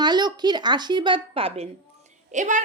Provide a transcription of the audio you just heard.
মা লক্ষ্মীর আশীর্বাদ পাবেন। এবার।